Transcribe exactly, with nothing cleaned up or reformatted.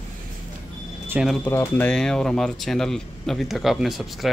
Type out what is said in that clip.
Channel पर आप नए हैं और हमारा चैनल अभी तक आपने सब्सक्राइब।